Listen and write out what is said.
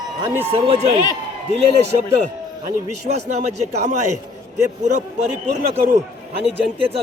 आम्ही सर्वजण दिलेले शब्द आणि विश्वासनामा जे काम आहे ते परिपूर्ण करू आणि जनतेचा.